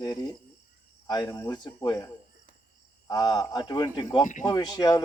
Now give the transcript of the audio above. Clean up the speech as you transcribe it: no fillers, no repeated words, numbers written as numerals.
చేరి ఆయన మురిసిపోయాడు. అటువంటి గొప్ప విషయాలు.